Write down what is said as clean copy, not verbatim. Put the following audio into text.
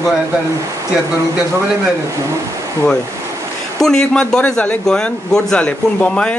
गोंयांत तियात्र करूंक ते सगळे मेले न्हू. वय, पूण एक मात बरें जालें, गोंयान गोट जालें, पूण बोमायन.